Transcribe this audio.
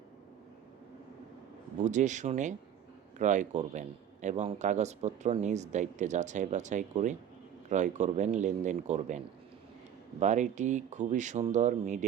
বুঝে শুনে ক্রয় করবেন এবং কাগজপত্র নিজ দায়িত্বে যাচাই বাছাই করে ক্রয় করবেন, লেনদেন করবেন। বাড়িটি খুবই সুন্দর, মিডে।